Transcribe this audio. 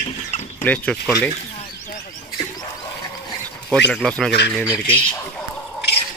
Place చూసుకోండి, కోతులు ఎట్లా వస్తున్నాయి చూడండి మీ మీదకి.